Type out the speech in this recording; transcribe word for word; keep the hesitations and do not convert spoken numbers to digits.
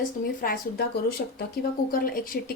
तुम्ही फ्रायसुद्धा करू शकता किंवा कुकरला एक शिट्टी.